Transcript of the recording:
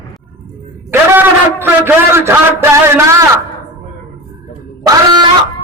কেবলমাত্র জল ঝাড় দেয় না, তারা।